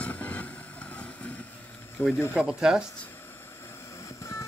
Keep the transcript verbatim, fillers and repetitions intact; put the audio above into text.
Can we do a couple tests?